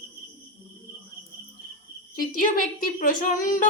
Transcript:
তৃতীয় ব্যক্তি প্রচণ্ড।